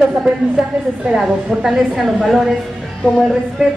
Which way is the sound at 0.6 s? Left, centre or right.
Centre.